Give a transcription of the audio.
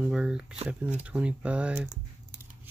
Sundberg, 7 of 25.